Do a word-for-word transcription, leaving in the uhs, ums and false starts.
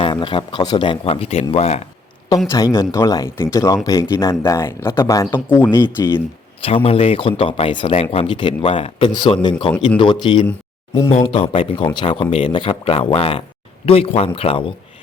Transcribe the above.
ามนะครับเขาแสดงความคิดเห็นว่า ต้องใช้เงินเท่าไหร่ถึงจะร้องเพลงที่นั่นได้ รัฐบาลต้องกู้หนี้จีน ชาวมาเลคนต่อไปแสดงความคิดเห็นว่าเป็นส่วนหนึ่งของอินโดจีน มุมมองต่อไปเป็นของชาวเขมรนะครับ กล่าวว่า ด้วยความเขลา